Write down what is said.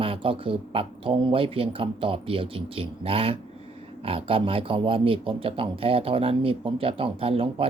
มาก็คือปักธงไว้เพียงคำตอบเดียวจริงๆนะ ก็หมายความว่ามีดผมจะต้องแท้เท่านั้นมีดผมจะต้องทันหลวงพ่อ